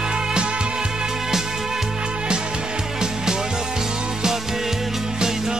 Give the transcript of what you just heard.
Muana pu pate'n zaitha.